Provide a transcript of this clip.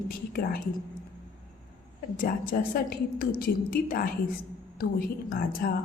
ठीक राहील. ज्याच्यासाठी तू चिंतित आहेस तोही माझा.